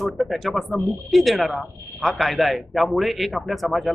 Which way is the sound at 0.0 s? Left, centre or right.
Centre.